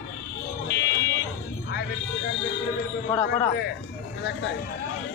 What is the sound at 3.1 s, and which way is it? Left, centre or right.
Speech, centre.